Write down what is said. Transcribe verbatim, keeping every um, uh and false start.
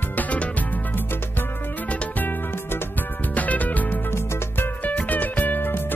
(no speech)